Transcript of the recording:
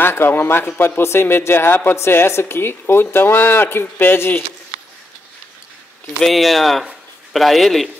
Uma marca que pode pôr sem medo de errar, pode ser essa aqui, ou então a que pede, que venha pra ele.